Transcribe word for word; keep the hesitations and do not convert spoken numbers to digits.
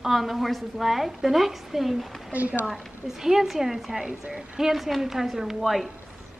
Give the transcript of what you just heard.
on the horse's leg. The next thing that we got is hand sanitizer. Hand sanitizer wipes.